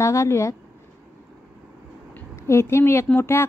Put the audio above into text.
घालूयात. येथे मी एक मोठ्या